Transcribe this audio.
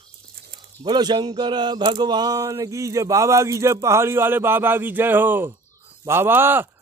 बोलो शंकर भगवान की जय, बाबा की जय, पहाड़ी वाले बाबा की जय हो। बाबा।